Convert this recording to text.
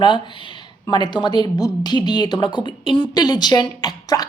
মানে তোমাদের বুদ্ধি দিয়ে তোমরা খুব ইন্টেলিজেন্ট।